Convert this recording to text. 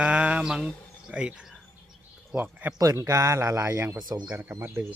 มัง ไอ้พวกแอปเปิลกา หลายๆ อย่างผสมกั๋นก็มาดื่ม